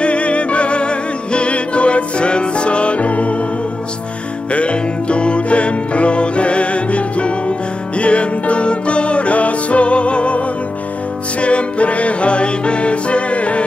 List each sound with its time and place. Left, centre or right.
0.0 s music: left
4.5 s music: left
11.4 s music: left